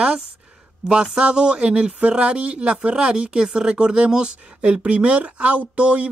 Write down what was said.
Basado en el Ferrari LaFerrari, que es, recordemos, el primer auto.